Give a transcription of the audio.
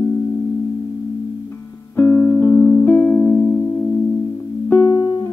(no speech)